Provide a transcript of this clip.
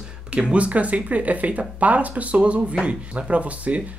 Porque música sempre é feita para as pessoas ouvirem, não é para você.